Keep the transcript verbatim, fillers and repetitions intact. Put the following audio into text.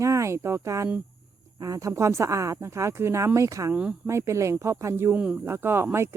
ง่ายต่อการ ทำความสะอาดนะคะ คือน้ำไม่ขังไม่เป็นแหล่งเพาะพันธุ์ยุง แล้วก็ไม่